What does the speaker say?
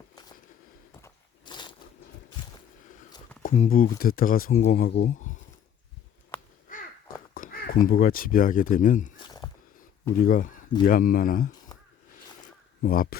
군부 쿠데타가 성공하고 군부가 지배하게 되면 우리가 미얀마나 뭐.